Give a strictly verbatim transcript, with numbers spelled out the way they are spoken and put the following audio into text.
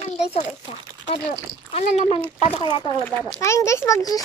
Guys, yung isa. Pero, ano naman, paano kaya ito laro? Ngayon guys, mag